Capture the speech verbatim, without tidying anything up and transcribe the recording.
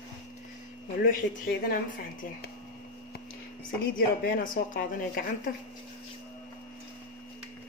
Waa loo xiidxiidanaa, ma fahanteen? Saliid yaroo beenaa soo qaadanaya gacanta.